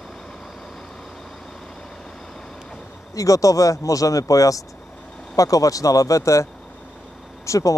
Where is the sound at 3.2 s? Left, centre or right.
Left.